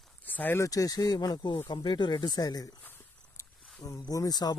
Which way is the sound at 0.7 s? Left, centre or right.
Left.